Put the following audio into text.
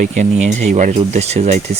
নিয়ে সেই বাড়ির উদ্দেশ্যে যাইতেছি।